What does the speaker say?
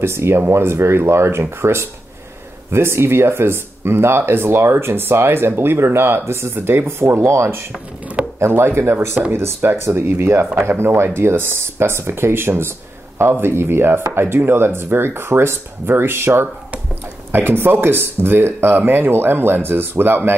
This EM1 is very large and crisp. This EVF is not as large in size, and believe it or not, this is the day before launch, and Leica never sent me the specs of the EVF. I have no idea the specifications of the EVF. I do know that it's very crisp, very sharp. I can focus the manual M lenses without